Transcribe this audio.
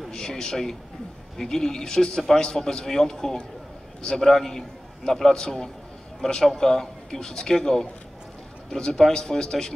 Dzisiejszej Wigilii i wszyscy Państwo bez wyjątku zebrani na placu Marszałka Piłsudskiego. Drodzy Państwo, jesteśmy.